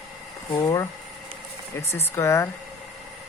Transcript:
Four x square.